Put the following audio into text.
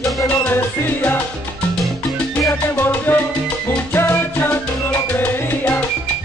Yo te lo decía, mira que volvió, muchacha, tú no lo creías.